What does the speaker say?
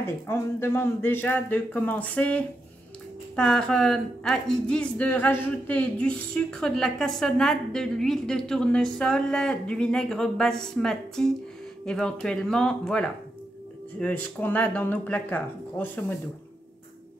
Allez, on me demande déjà de commencer par, ils disent de rajouter du sucre, de la cassonade, de l'huile de tournesol, du vinaigre basmati, éventuellement, voilà, ce qu'on a dans nos placards, grosso modo.